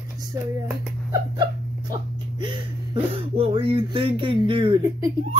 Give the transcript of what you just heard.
So yeah. What the fuck? What were you thinking, dude?